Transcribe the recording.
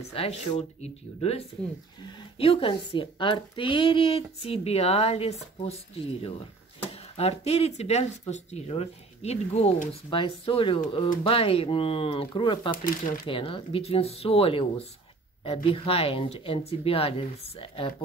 I showed it you. Do you see? You can see arteria tibialis posterior. Arteria tibialis posterior, it goes by cruropopliteal canal between soleus behind and tibialis.